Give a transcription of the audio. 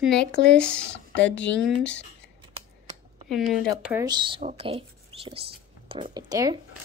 Necklace, the jeans, and the purse. Okay, just throw it there.